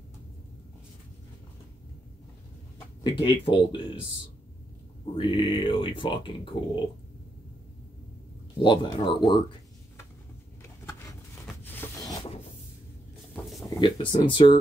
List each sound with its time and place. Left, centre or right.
3.0 s speech: left
5.1 s speech: left
8.6 s speech: centre
10.6 s a sound: centre
13.7 s speech: centre